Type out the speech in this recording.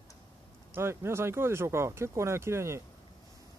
はい、皆さんいかがでしょうか。結構ね、綺麗に。